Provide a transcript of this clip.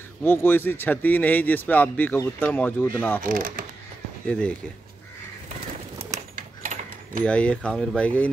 वो कोई सी छत ही नहीं जिस पे आप भी कबूतर मौजूद ना हो। ये देखिए, ये आई है आमिर भाई के।